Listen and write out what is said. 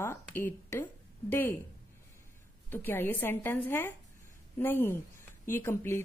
It day. तो क्या ये सेंटेंस है? नहीं, ये कंप्लीट।